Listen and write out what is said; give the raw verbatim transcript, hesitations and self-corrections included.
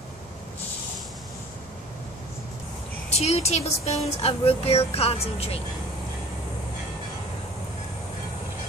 Two tablespoons of root beer concentrate.